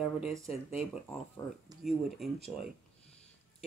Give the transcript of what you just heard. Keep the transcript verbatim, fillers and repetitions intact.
Whatever it is that they would offer, you would enjoy.